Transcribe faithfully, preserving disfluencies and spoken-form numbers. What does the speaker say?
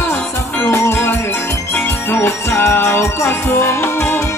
สำรวย ลูกสาวก็สวย